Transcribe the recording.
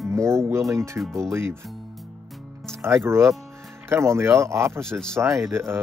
More willing to believe. I grew up kind of on the opposite side.